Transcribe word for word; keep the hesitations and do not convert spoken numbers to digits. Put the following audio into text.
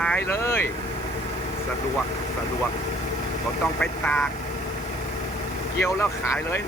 ายเลย สะดวกสะดวก บ่ต้องไปตาก เกี่ยวแล้วขายเลย